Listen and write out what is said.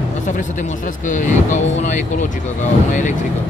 Asta vreți să demonstrați că e ca una ecologică, ca una electrică.